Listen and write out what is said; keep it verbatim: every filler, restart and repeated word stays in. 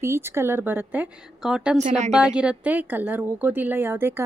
Peach colour ಬರುತ್ತೆ. Cotton slub ಆಗಿರುತ್ತೆ, colour ಹೋಗೋದಿಲ್ಲ ಯಾವುದೇ.